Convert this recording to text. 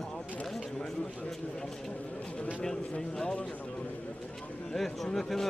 Evet, cümleten.